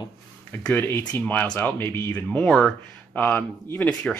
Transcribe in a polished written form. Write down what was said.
A good 18 miles out, maybe even more. Even if you're